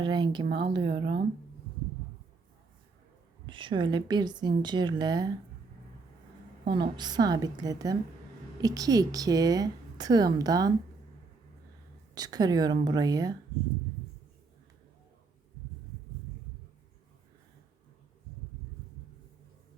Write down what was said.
Rengimi alıyorum. Şöyle bir zincirle onu sabitledim. 2 2 tığımdan çıkarıyorum burayı.